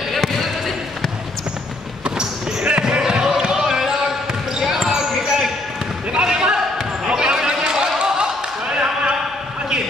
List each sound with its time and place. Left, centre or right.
0.1 s basketball bounce: centre
2.0 s basketball bounce: right